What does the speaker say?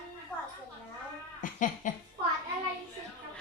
กวาดเสร็จแล้ว กวาดอะไรเสร็จ